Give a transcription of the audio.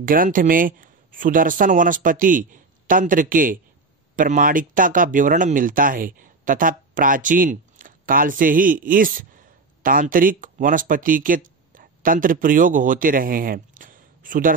ग्रंथ में सुदर्शन वनस्पति तंत्र के प्रामाणिकता का विवरण मिलता है तथा प्राचीन काल से ही इस तांत्रिक वनस्पति के तंत्र प्रयोग होते रहे हैं।